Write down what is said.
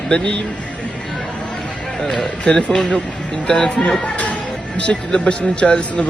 Ben iyiyim. Telefonum yok, internetim yok. Bir şekilde başımın çaresine.